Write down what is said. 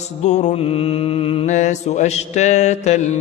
يصدر الناس أشتاتا.